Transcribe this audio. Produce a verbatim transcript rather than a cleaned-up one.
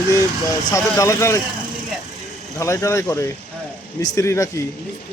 যে ছাদের ঢালাই টালাই ঢালাই টালাই করে মিস্ত্রি নাকি?